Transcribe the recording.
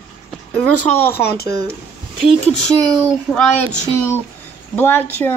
Reverse Holo Haunter, Pikachu, Raichu, Black.